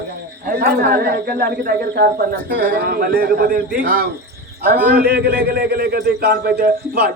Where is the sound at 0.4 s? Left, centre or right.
Right.